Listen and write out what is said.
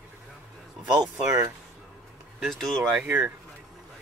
Vote for this dude right here.